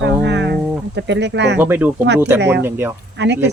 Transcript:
95มันจะเป็นเลขล่าง ผมก็ไม่ดูผมดูแต่บนอย่างเดียว อันนี้คือ